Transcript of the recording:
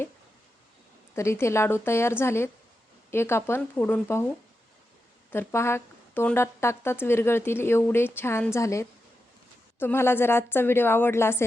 तर इथे लाडू तयार झालेत. एक आपण फोडून पाहू. तर पहा, तोंडात टाकताच विरघळतील एवढे छान झालेत. तुम्हाला जर आजचा व्हिडिओ आवडला असेल.